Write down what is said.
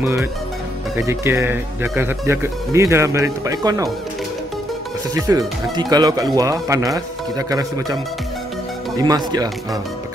Pakai jaket, dia akan ni dalam dari tempat aircon tau. Rasa selesa. Nanti kalau kat luar panas, kita akan rasa macam limah sikit lah. Ha.